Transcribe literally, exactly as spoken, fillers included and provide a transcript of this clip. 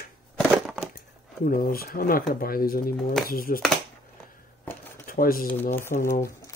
Who knows? I'm not gonna buy these anymore. This is just twice is enough. I don't know.